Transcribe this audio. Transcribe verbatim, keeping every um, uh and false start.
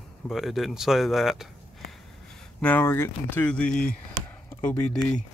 But it didn't say that. Now we're getting to the O B D.